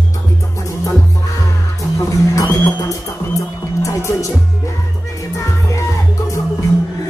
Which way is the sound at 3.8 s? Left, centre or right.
Left.